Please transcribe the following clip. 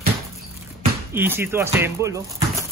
Easy to assemble, oh.